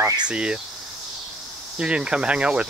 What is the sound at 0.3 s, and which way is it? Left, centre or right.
Speech, centre.